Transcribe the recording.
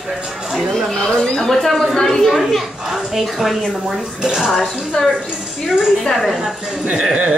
And what time was Nani born? 8:20 in the morning. You're already 7.